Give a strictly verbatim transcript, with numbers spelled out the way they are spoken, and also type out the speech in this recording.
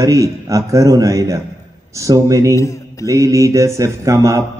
आकारून आयल्या. So many lay leaders have come up.